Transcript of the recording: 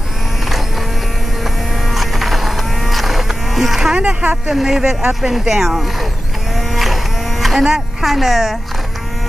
You kind of have to move it up and down. And that kind of